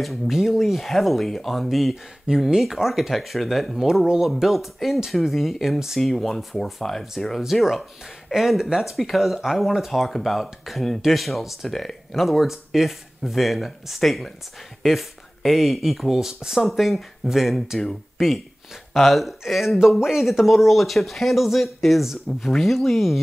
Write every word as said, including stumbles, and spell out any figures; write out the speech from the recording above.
Really heavily on the unique architecture that Motorola built into the M C one four five zero zero. And that's because I want to talk about conditionals today. In other words, if-then statements. If A equals something, then do B. Uh, and the way that the Motorola chip handles it is really